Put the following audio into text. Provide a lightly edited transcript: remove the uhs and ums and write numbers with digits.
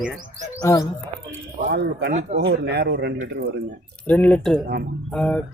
ஆ. பால் கண்ணுக்கு போக ஒரு நேரம் ஒரு 2 லிட்டர் வருங்க. 2 லிட்ரு. ஆமாம்.